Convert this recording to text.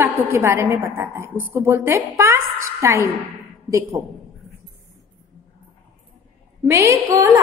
बातों के बारे में बताता है, उसको बोलते हैं पास्ट टाइम। देखो, मैं कल।